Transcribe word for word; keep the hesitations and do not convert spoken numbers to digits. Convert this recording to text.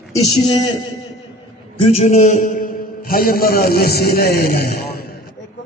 İşini, gücünü hayırlara vesile eyle.